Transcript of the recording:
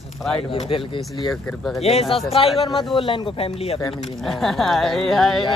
Right ये दिल के, इसलिए कृपया ये सब्सक्राइबर मत बोलना इनको, फैमिली है। फैमिली।